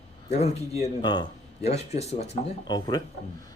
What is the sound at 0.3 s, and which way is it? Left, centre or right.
Speech, left.